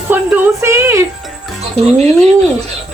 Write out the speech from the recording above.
คนดูสิ โอ้